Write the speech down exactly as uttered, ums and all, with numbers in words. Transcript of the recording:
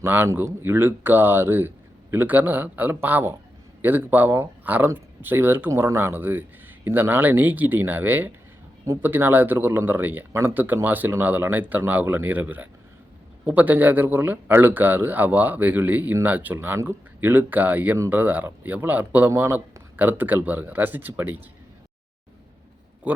நான்கும் இழுக்காறு. இழுக்காருன்னா அதில் பாவம். எதுக்கு பாவம்? அறம் செய்வதற்கு முரணானது. இந்த நாளை நீக்கிட்டீங்கன்னாவே முப்பத்தி நாலாயிரத்து திருக்குறள் வந்துடுறீங்க. மனத்துக்கண் மாசில நாதல் அனைத்தர் நாகுல நீரபிற. முப்பத்தஞ்சாயிரத்து திருக்குறள் அழுக்காறு அவா வெகுளி இன்னாச்சொல் நான்கும் இழுக்கா இயன்றது அறம். எவ்வளோ அற்புதமான கருத்துக்கள் பாருங்கள், ரசித்து படிக்க.